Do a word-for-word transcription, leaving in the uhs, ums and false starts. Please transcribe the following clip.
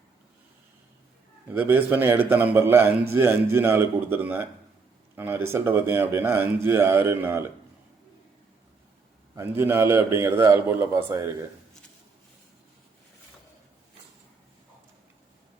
இதை பேஸ் பண்ணி எடுத்த நம்பரில் அஞ்சு அஞ்சு நாலு கொடுத்துருந்தேன். ஆனால் ரிசல்ட்டை பார்த்தீங்க அப்படின்னா அஞ்சு ஆறு நாலு, அஞ்சு நாலு அப்படிங்கிறது ஆல் போர்டில் பாஸ் ஆகிருக்கு.